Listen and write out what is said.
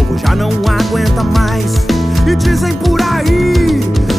Já não aguenta mais. E dizem por aí.